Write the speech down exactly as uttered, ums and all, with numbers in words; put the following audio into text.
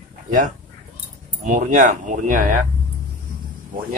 Ya, murnya, murnya ya. Murnya.